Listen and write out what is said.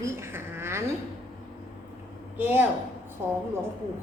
วิหาร แก้วของหลวงปู่